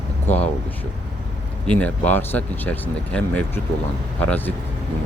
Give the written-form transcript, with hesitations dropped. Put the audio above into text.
Koha oluşur. Yine bağırsak içerisindeki hem mevcut olan parazit.